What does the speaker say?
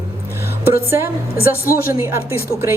Про це заслужений артист України.